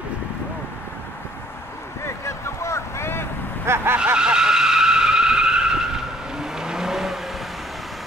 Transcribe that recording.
Hey, get to work, man!